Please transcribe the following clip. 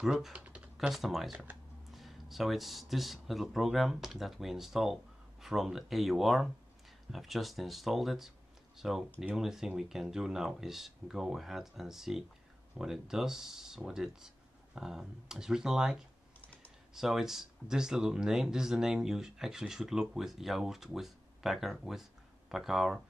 Grub Customizer. So it's this little program that we install from the AUR. I've just installed it. So the only thing we can do now is go ahead and see what it does, what it is written like. So it's this little name. This is the name you actually should look with Yaourt, with Packer, with Packar.